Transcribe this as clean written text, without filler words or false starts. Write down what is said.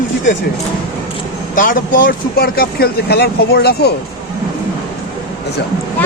জিতেছে, তারপর super cup খেলছে, খেলার খবর রাখো? আচ্ছা।